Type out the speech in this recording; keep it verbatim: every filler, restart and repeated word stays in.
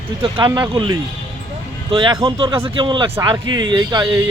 তুই তো কান্না করলি, তো এখন তোর কাছে কেমন লাগছে? আর কি এই কা- এই।